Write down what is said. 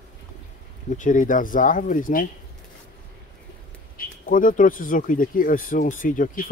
Eu tirei das árvores, né? Quando eu trouxe os orquídeas aqui, esse oncídio aqui foi